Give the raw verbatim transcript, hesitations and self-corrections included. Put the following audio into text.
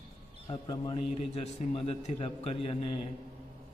આ પ્રમાણે ઇરેઝર્સની મદદથી રબ કરી અને.